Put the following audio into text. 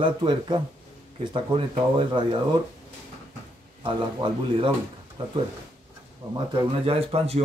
La tuerca que está conectado del radiador a la válvula hidráulica, la tuerca. Vamos a traer una llave de expansión.